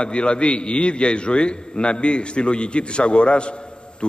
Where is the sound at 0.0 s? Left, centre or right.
Left.